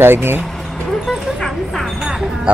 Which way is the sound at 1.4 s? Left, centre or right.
Centre.